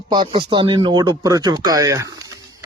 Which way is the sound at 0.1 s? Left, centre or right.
Centre.